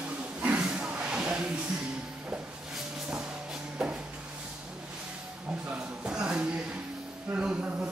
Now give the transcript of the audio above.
Dai.